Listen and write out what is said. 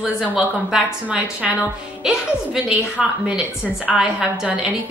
Liz and welcome back to my channel. It has been a hot minute since I have done anything.